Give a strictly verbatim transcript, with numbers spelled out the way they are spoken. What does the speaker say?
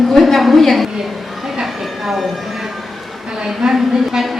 ครูให้ความรู้อย่างเรียนให้กับเด็กเรานะคะ อะไรบ้างไม่